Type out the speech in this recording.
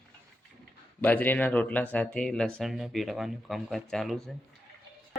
બાજરીના રોટલા સાથે લસણને ભેળવાનું કામકાજ ચાલુ છે.